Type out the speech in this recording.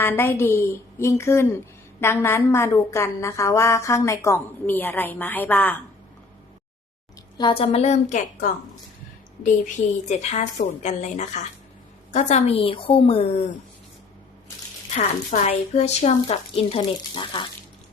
านได้ดียิ่งขึ้น ดังนั้นมาดูกันนะคะว่าข้างในกล่องมีอะไรมาให้บ้าง เราจะมาเริ่มแกะกล่อง DP 750กันเลยนะคะ ก็จะมีคู่มือ ฐานไฟเพื่อเชื่อมกับอินเทอร์เน็ตนะคะ